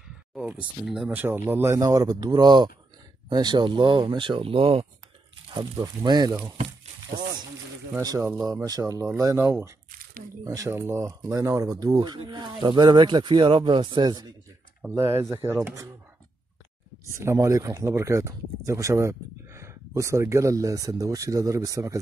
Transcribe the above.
بسم الله ما شاء الله، الله ينور يا بدوره، ما شاء الله ما شاء الله، حبه في مال اهو بس، ما شاء الله ما شاء الله، الله ينور، ما شاء الله، الله ينور يا بدور، ربنا يبارك لك فيه يا رب يا أستاذ، الله يعزك يا رب. السلام عليكم ورحمة الله وبركاته، ازيكم يا شباب؟ بصوا يا رجاله، السندوتش ده ضارب السمكة.